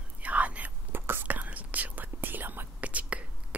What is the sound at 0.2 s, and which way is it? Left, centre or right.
Whispering, centre.